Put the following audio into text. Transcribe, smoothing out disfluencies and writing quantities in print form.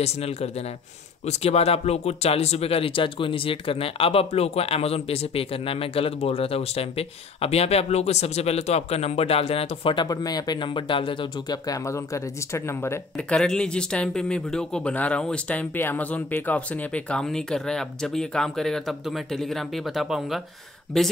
BSNL कर देना है। उसके बाद आप लोगों को 40 रुपये का रिचार्ज को इनिशिएट करना है। अब आप लोगों को अमेजोन पे से पे करना है, मैं गलत बोल रहा था उस टाइम पे। अब यहाँ पे आप लोगों को सबसे पहले तो आपका नंबर डाल देना है, तो फटाफट मैं यहाँ पे नंबर डाल देता हूँ जो कि आपका अमेजोन का रजिस्टर्ड नंबर है। करंटली जिस टाइम पे मैं वीडियो को बना रहा हूँ इस टाइम पे अमेजोन पे का ऑप्शन यहाँ पे काम नहीं कर रहा है। अब जब ये काम करेगा तब तो मैं टेलीग्राम पे बता पाऊंगा।